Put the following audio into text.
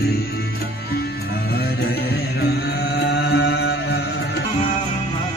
Hare Rama.